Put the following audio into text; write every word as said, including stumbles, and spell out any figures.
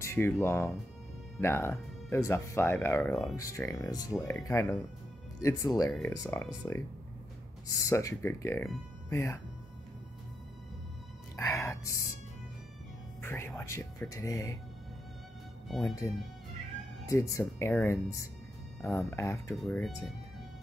Too long. Nah, it was a five hour long stream. It was like kind of, it's hilarious, honestly. Such a good game. But yeah, that's pretty much it for today. I went and did some errands um, afterwards and.